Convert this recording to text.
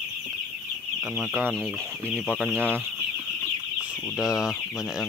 Makan-makan. Ini pakannya sudah banyak yang